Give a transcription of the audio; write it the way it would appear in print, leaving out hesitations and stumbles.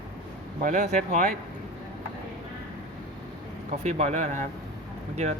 Boiler set point Coffee boiler นะครับ เมื่อกี้เรา